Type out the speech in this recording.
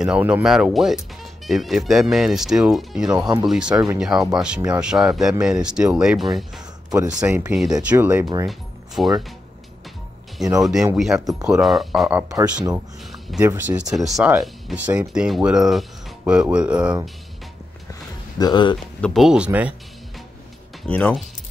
You know, no matter what, if that man is still, you know, humbly serving Yahweh Bashem Yahawashi, if that man is still laboring for the same penny that you're laboring for, you know, then we have to put our personal differences to the side. The same thing with the Bulls, man. You know,